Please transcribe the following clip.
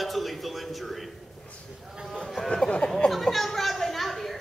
That's a lethal injury. Coming down Broadway now, dear.